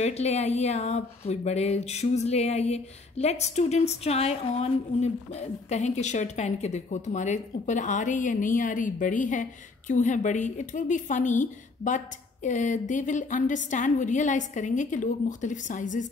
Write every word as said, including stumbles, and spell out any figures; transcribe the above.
Shirt ले आइए आप, कोई बड़े शूज़ ले आइए। Let students try on, उन्हें कहें कि शर्ट पहन के देखो, तुम्हारे ऊपर आ रही है, नहीं आ रही, बड़ी है, क्यों है बड़ी। It will be funny, but they will understand, वो रियलाइज़ करेंगे कि लोग मुख्तलिफ साइजेस।